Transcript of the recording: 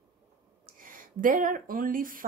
There are only